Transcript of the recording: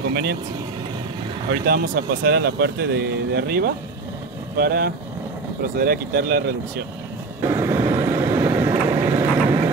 Conveniente. Ahorita vamos a pasar a la parte de arriba para proceder a quitar la reducción.